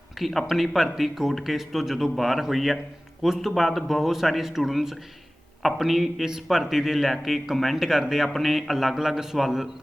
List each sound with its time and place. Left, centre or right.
0.2 s speech: centre
7.9 s speech: centre